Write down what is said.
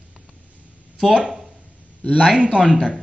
For line contact.